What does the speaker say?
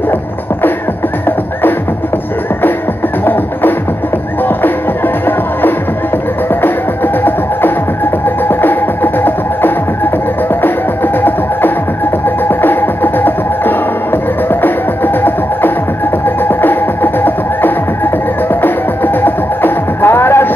Хорошо.